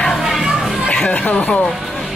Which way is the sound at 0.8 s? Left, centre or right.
Left.